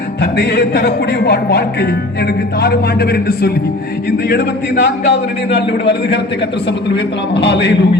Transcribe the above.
தன்னையே தரக்கூடிய வாழ்க்கையை எனக்கு தாரும் ஆண்டவர் என்று சொல்லி இந்த 74வது நினைவு நாளில் வலது கரத்தை கர்த்தர் சமூகத்தில் உயர்த்தலாம். ஹல்லேலூயா.